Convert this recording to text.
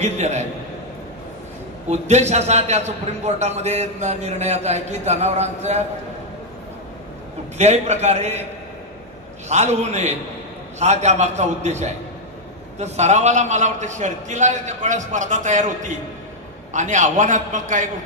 बघितलेला आहे. उद्देश असा त्या सुप्रीम कोर्टामध्ये निर्णयाचा आहे की जनावरांचा कुठल्याही प्रकारे हाल होऊ नयेत, हा त्यामागचा उद्देश आहे. तर सरावाला मला वाटतं शर्तीला त्या स्पर्धा तयार होती आणि आव्हानात्मक काही गोष्टी.